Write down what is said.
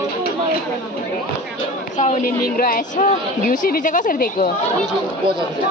साउनी निङ्ग्रो आएछ। घिउ सिमी चाहिँ कसरी दिएको?